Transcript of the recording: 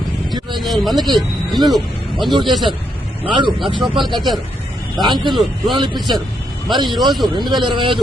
25,000 మందికి ఇల్లులు మంజూరు చేశారు. నాడు 1,00,000 రూపాయలు కట్టారు, బ్యాంకులు రుణాలు ఇప్పించారు. మరి ఈ రోజు 2025.